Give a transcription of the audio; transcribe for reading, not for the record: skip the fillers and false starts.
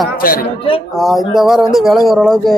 சரி. இந்த வாரம் வந்து விலை ஓரளவுக்கு.